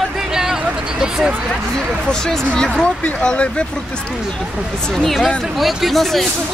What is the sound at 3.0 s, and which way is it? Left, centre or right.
Speech, left.